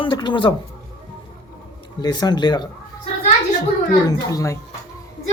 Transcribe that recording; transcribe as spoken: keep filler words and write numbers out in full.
तिकडे जाऊ. लय सांडले. पोरीन फुल नाही.